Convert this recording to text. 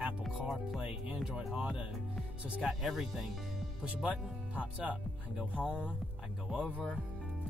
Apple CarPlay, Android Auto. So it's got everything. Push a button, pops up. I can go home, I can go over.